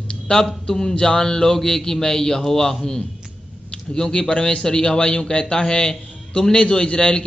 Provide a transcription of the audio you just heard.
तब तुम जान लोगे कि मैं यहोवा हूँ। क्योंकि परमेश्वर यहोवा यूं कहता है, तुमने जो इज़राइल के